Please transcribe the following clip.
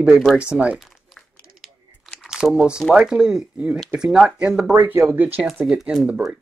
eBay breaks tonight. So most likely, if you're not in the break, you have a good chance to get in the break.